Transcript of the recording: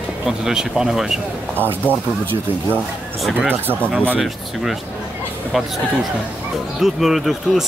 Konsideroj që i panevojshëm. A është barrë për buxhetin kjo? Sigurisht, normalisht, sigurisht. E padiskutueshme. Duhet me reduktu.